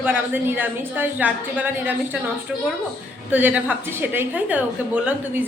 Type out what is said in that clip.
এবার আমাদের নিরামিষ, তাই রাত্রিবেলা নিরামিষটা নষ্ট করব, তো যেটা ভাবছি সেটাই খাই। তাই ওকে বললাম তুমি।